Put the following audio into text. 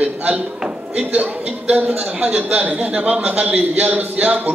انت الحاجة الثانية، نحن ما بنخلي عيال بس ياكل.